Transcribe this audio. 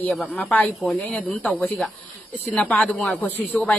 ꯃꯄꯥꯒꯤ ꯐꯣꯟꯁꯦ ꯑꯩꯅ ꯑꯗꯨꯝ ꯇꯧꯕꯁꯤꯒ, "ꯏꯁ, ꯅꯄꯥꯗꯨꯕꯨ ꯉꯥꯏꯈꯣ, ꯁ꯭ꯋꯤꯆ ꯑꯣꯐ"꯫